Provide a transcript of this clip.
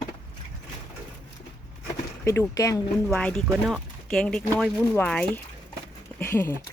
ไปดูแก๊งวุ่นวายดีกว่าเนาะ แก๊งเด็กน้อยวุ่นวาย